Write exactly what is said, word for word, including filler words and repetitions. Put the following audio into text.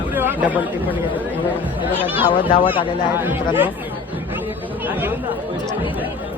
Double triple घेतात. हे बघा, हे बघा, धावत धावत आलेले आहेत मित्रांनो.